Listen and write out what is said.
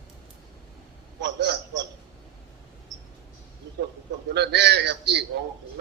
ก่อนเด้อ ก่อน มีความสุขความเจริญเด้อ เอฟซีของ